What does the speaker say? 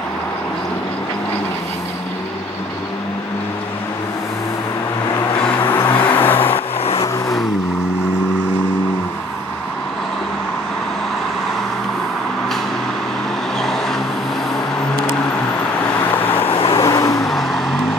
(no speech)